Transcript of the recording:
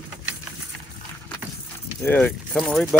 Yeah, coming right back.